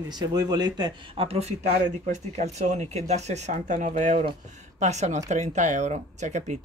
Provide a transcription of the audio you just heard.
Quindi se voi volete approfittare di questi calzoni che da 69 euro passano a 30 euro, cioè capite?